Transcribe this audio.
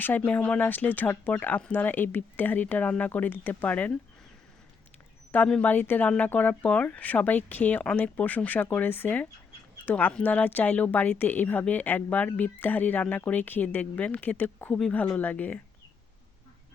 বাসায় মেহমান আসলে ঝটপট আপনারা এই বিফ তেহারিটা রান্না করে দিতে পারেন। তো আমি বাড়িতে রান্না করার পর সবাই খেয়ে অনেক প্রশংসা করেছে। তো আপনারা চাইলেও বাড়িতে এভাবে একবার বিফ তেহারি রান্না করে খেয়ে দেখবেন, খেতে খুবই ভালো লাগে।